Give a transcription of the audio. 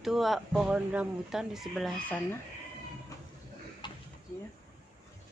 Itu pohon rambutan di sebelah sana. Ya.